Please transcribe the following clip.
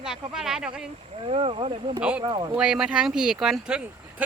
หลักเขาว่าหลายดอกก็ยัง เออเขาได้เมื่อมกแล้ว อวยมาทางพี่ก่อน เทิง